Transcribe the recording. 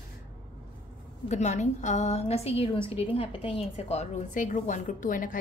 Good morning. Ngasigi runes ki reading haipetang yengseko. Runes se group 1, group 2 aina.